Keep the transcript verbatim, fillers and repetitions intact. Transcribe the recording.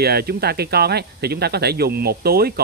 Chúng ta cây con ấy thì chúng ta có thể dùng một túi.